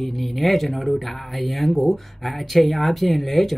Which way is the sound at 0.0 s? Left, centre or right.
Centre.